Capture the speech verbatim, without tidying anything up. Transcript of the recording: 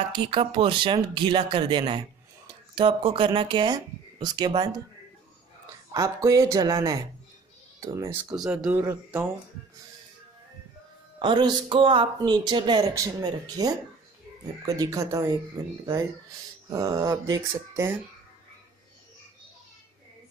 बाकी का पोर्शन गीला कर देना है। तो आपको करना क्या है, उसके बाद आपको ये जलाना है। तो मैं इसको ज़रा दूर रखता हूँ और उसको आप नीचे डायरेक्शन में रखिए। मैं आपको दिखाता हूँ, एक मिनट गाइस, आप देख सकते हैं।